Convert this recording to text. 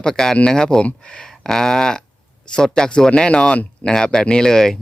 ประกันนะครับผม สดจากสวนแน่นอนนะครับ แบบนี้เลย